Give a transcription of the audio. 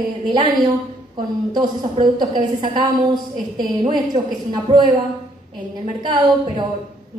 Del año, con todos esos productos que a veces sacamos nuestros, que es una prueba en el mercado, pero